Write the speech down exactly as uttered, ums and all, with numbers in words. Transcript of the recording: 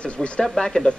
As we step back into